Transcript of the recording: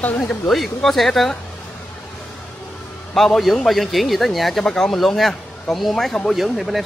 250 gì cũng có xe hết trơn á. Bao bảo dưỡng, bao vận chuyển gì tới nhà cho bà con mình luôn nha. Còn mua máy không bảo dưỡng thì bên em.